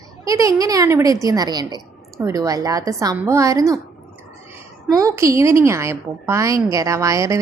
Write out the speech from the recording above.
ഇതെങ്ങനെയാണ് ഇവിടെ എത്തിയെന്ന് അറിയണ്ടേ? ഒരു വല്ലാത്ത സംഭവമായിരുന്നു. മോക്ക് ഈവനിങ് ആയപ്പോൾ ഭയങ്കര.